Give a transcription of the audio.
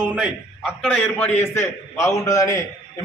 ఉన్నాయి, అక్కడ ఏర్పాటు చేస్తే బాగుంటుందని.